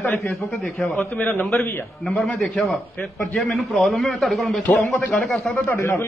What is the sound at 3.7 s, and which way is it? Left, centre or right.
Speech, centre.